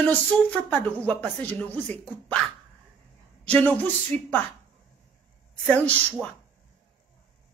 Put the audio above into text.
Ne souffre pas de vous voir passer, je ne vous écoute pas. Je ne vous suis pas. C'est un choix.